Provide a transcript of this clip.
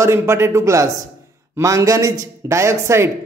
Imparted to glass. Manganese dioxide.